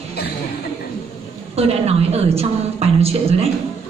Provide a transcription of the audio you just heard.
Tôi đã nói ở trong bài nói chuyện rồi đấy.